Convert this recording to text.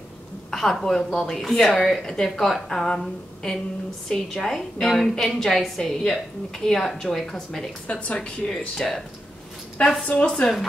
Hard-boiled lollies. Yeah. So they've got NCJ? No, NJC. Yep. Nakia Joy Cosmetics. That's so cute. Derp. That's awesome.